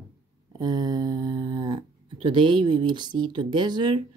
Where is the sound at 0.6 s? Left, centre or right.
Centre.